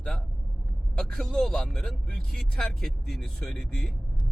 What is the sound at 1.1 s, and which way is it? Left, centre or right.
Speech, centre.